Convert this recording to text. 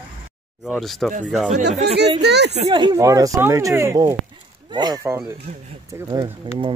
All the stuff we got, man. What the fuck is this? Oh, that's a nature's bowl. Martin found it. Take a picture. Yeah, look at my